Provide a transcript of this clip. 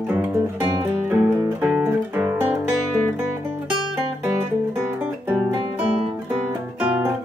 (no speech)